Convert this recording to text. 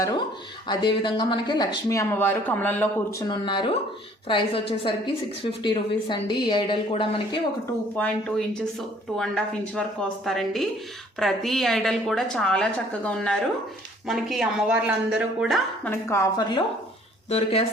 అదేవిధంగా మనకి లక్ష్మీ అమ్మవారు కమలంలో కూర్చుని ఉన్నారు. ప్రైస్ వచ్చేసరికి 650 రూపీస్ అండి. ఈ ఐడల్ కూడా మనకి ఒక 2.2 inches, 2.5 inch వరకు వస్తారండి. ప్రతి ఐడల్ కూడా చాలా చక్కగా ఉన్నారు. మనకి అమ్మవార్లు అందరూ కూడా మనకి ఆఫర్లో దొరికేస్తారు.